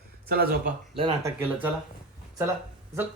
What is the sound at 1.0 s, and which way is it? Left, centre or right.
Speech, centre.